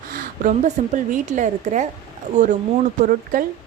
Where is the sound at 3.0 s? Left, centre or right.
Right.